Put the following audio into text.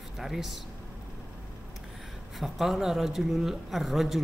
Muftaris. Faqala ar-rajul.